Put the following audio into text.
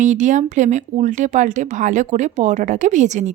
Medium ফ্লেমে উল্টে পাল্টে ভালো করে পরোটাটাকে ভেজে নিতে।